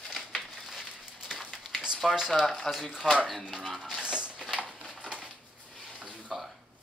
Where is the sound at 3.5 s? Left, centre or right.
Centre.